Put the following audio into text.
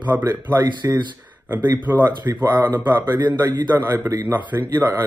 Public places and be polite to people out and about. But at the end of the day, you don't owe anybody nothing. You don't owe